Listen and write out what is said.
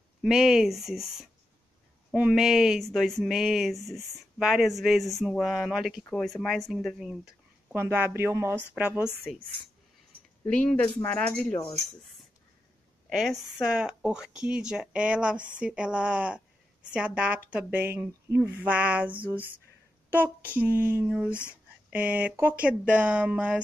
Meses, um mês, 2 meses, várias vezes no ano. Olha que coisa mais linda vindo. Quando abrir eu mostro pra vocês. Lindas, maravilhosas. Essa orquídea, ela se adapta bem em vasos, toquinhos, coquedamas.